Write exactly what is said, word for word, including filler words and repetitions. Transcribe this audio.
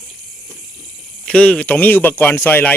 คือต้องมีอุปกรณ์ซอยหลาย